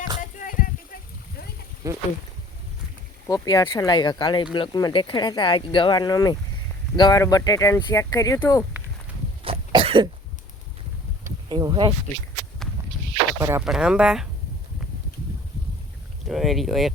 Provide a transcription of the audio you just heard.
પોપિયા ચલાવ્યા, કાલે બ્લોકમાં દેખાડ્યા હતા. આજ ગવારનો અમે ગવાર બટેટાનું શાક કર્યું હતું. એવું હે. પર આપણા આંબા તો એ રહ્યો એક.